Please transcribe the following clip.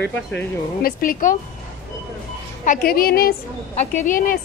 Pasé yo. ¿Me explico? ¿A qué vienes? ¿A qué vienes?